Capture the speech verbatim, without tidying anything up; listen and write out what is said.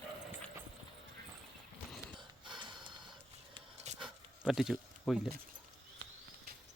പറ്റിച്ചു, പോയില്ല.